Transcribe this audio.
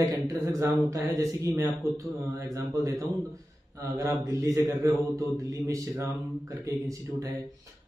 एक entrance exam होता है। जैसे कि मैं आपको एग्जांपल देता हूँ, अगर आप दिल्ली से कर रहे हो तो दिल्ली में श्री राम करके एक इंस्टीट्यूट है।